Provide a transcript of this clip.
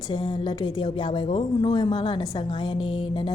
ခြင်းလက်တွေ့သရုပ်ပြပွဲကိုနိုဝင်ဘာလ25ရက်နေ့နနက်